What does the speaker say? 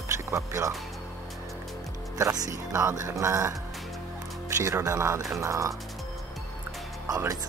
Překvapila. Trasy nádherné, příroda nádherná a velice